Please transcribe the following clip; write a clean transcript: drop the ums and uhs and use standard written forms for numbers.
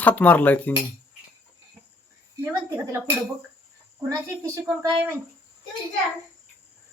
हात मारलाय तिने. मी म्हणते का तिला पुढं बघ, कुणाची ती शिकून काय माहिती.